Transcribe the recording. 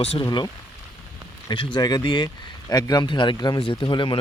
বছর হলো এসব জায়গা দিয়ে এক গ্রাম থেকে আরেক গ্রামে যেতে হলে মনে